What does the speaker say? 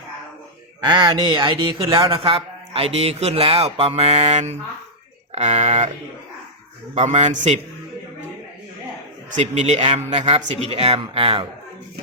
นี่ ID ขึ้นแล้วนะครับ ID ขึ้นแล้วประมาณ 10 มิลลิแอมนะครับ 10 มิลลิแอมอ้าว